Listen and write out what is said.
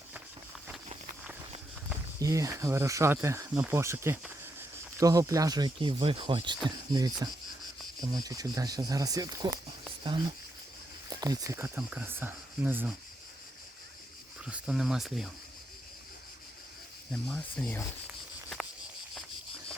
І вирушати на пошуки того пляжу, який ви хочете. Дивіться, тому чуть-чуть далі. Зараз я тако стану. Дивіться, яка там краса внизу. Просто нема слів. Нема слів.